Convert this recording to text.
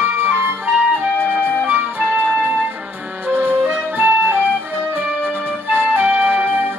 (no speech)